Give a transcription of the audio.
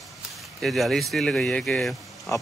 ये जाली इसलिए लगाई है कि।